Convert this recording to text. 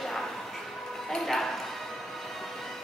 Job. And drop.